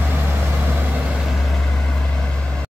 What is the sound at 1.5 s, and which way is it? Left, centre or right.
Vehicle, centre.